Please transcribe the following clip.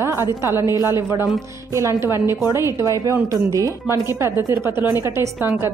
అది తలనీలాలు ఇవ్వడం ఇలాంటివన్నీ కూడా ఇటువైపే ఉంటుంది. మనకి పెద్ద తిరుపతిలోని కట్ట ఇస్తాం కదా.